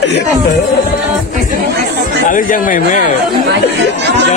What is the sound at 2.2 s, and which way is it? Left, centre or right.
Speech, left.